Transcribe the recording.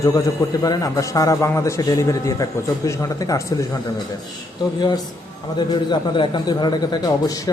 যোগাযোগ করতে পারেন। আমরা সারা বাংলাদেশে ডেলিভারি দিয়ে থাকবো 24 ঘন্টা থেকে 48 ঘন্টার মধ্যে। তো ভিউয়ার্স, আমাদের ভিডিওটি যদি আপনাদের একান্তই ভালো লেগে থাকে, অবশ্যই।